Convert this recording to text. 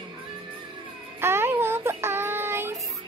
I love the eyes.